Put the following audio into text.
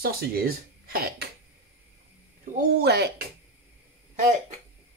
Sausages? Heck. Oh, heck. Heck.